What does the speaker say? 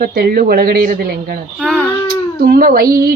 ತೆಳ್ಳು ಒಳಗಡೆ ಇರೋದಿಲ್ಲ ಹೆಂಗ್ ಕಾಣುತ್ತೆ? ತುಂಬಾ ವೈಟ್.